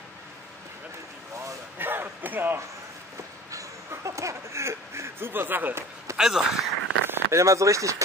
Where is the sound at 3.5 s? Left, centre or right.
Right.